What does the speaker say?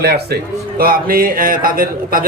আসছে। তো আপনি তাদের তাদের।